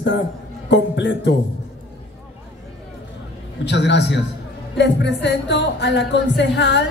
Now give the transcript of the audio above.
Completo. Muchas gracias. Les presento a la concejal.